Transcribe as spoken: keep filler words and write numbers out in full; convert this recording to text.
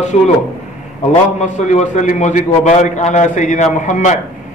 Rasuluh. Allahumma salli wa sallim wa zid wa barik ala Sayyidina Muhammad.